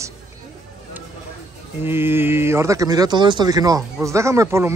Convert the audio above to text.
Y ahorita que miré todo esto dije, no, pues déjame por lo